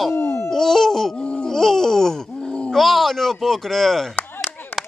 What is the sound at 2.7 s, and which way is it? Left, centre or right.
Speech, centre.